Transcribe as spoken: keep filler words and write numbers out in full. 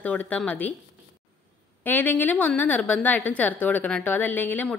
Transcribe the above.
കൊടുത്താൽ മതി. ഏതെങ്കിലും ഒന്ന് നിർബന്ധമായിട്ടും ചേർത്ത് കൊടുക്കണം കേട്ടോ. അതല്ലെങ്കിൽ.